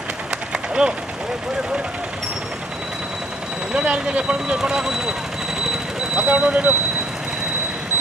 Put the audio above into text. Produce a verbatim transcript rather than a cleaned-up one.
Hello, వెళ్ళండి. ఎప్పటి నుంచి ఎప్పటిదాకా ఉంటుంది? పక్కన.